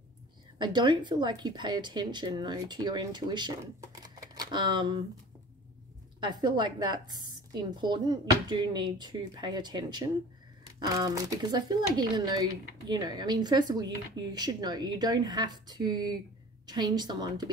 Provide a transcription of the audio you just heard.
I don't feel like you pay attention, though, to your intuition. I feel like that's important. You do need to pay attention. Because I feel like even though, I mean, first of all, you should know you don't have to change someone to be